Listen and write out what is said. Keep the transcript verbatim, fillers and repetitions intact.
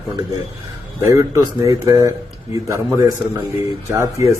ಕೊಂಡಿದೆ. ದಯವಿಟ್ಟು ಸ್ನೇಹಿತರೆ, ಈ ಧರ್ಮದ ಹೆಸರಿನಲ್ಲಿ, ಜಾತಿಯ.